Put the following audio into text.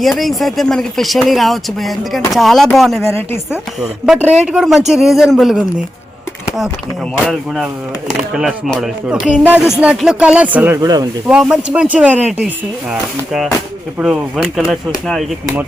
Ear rings అయితే మనకి specially రావచ్చు భయ్య, ఎందుకంటే చాలా బాగున్నాయి varieties. But rate కూడా మంచి రీజనబుల్గా ఉంది. ఓకే. ఇంకా మోడల్ కూడా, ఇది కలర్స్ మోడల్ చూడు. ఓకే, ఇందా చూసినట్లు కలర్స్. కలర్ కూడా ఉంది. మంచి మంచి వెరైటీస్. ఇంకా ఇప్పుడు వన్ కలర్ చూసినా ఇది.